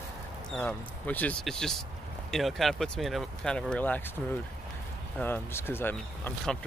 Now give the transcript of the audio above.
Which is, it's just, you know, kind of puts me in a kind of a relaxed mood, just because I'm comfortable.